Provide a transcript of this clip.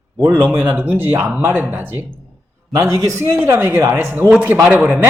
뭘 너무 나 누군지 안 말했는데 아직. 난 이게 승현이라면 얘기를 안 했었는데, 어떻게 말해버렸네?